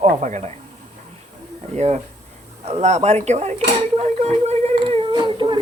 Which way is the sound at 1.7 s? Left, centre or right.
Right.